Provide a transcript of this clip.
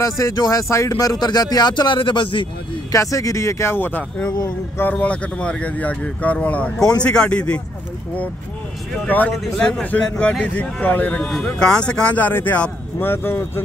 से जो है साइड में उतर जाती है। आप चला रहे थे बस जी, कैसे गिरी है, क्या हुआ था? वो कार वाला कट मार गया जी आगे, कार वाला। कौन सी गाड़ी थी? वो कार स्विफ्ट गाड़ी थी काले रंग की। कहाँ से कहाँ जा रहे थे आप? मैं तो।